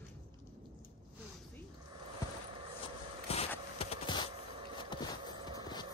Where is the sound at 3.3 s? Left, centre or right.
Centre.